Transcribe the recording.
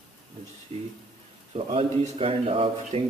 Let's see. So all these kind of things.